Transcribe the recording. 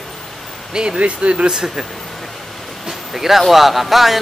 Ini Idris tuh, Idris. Saya kira wah kakaknya.